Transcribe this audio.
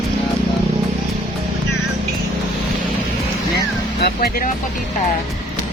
Pwede naman po, tita.